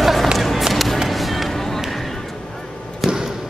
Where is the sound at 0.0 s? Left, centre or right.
Centre.